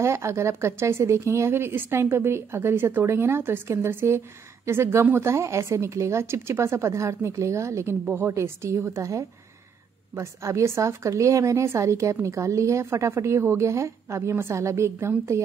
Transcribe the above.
है। अगर आप कच्चा इसे देखेंगे या फिर इस टाइम पे भी अगर इसे तोड़ेंगे ना तो इसके अंदर से जैसे गम होता है ऐसे निकलेगा, चिपचिपा सा पदार्थ निकलेगा, लेकिन बहुत टेस्टी होता है। बस अब ये साफ कर लिया है मैंने, सारी कैप निकाल ली है, फटाफट ये हो गया है। अब ये मसाला भी एकदम तैयार।